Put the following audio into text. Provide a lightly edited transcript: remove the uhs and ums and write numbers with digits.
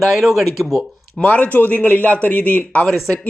Dialogue അടിക്കുമ്പോൾ മറു ചോദ്യങ്ങളില്ലാത്ത രീതിയിൽ അവരെ സെറ്റിൽ.